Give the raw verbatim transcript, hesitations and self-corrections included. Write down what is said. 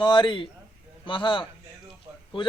అమ్మవారి మహా పూజ.